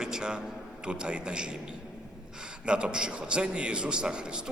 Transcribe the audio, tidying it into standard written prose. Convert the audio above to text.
Życia tutaj na ziemi. Na to przychodzenie Jezusa Chrystusa.